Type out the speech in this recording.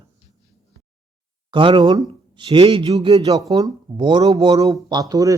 কারণ সেই যুগে যখন বড় বড় পাথরের।